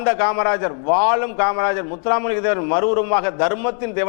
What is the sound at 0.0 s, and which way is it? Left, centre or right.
A man's voice, centre.